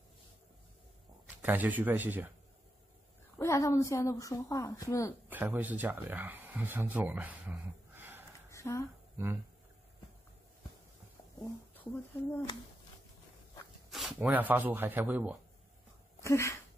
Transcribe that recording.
感谢续费，谢谢。为啥他们现在都不说话？是不是？开会是假的呀，我想走了。啥？嗯。我头发太乱了。我俩发书还开会不？